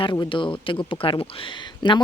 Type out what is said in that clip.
Do tego pokarmu. Na